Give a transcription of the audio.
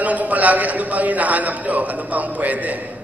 Tanong ko palagi, ano pang hinahanap nyo? Ano pang pwede?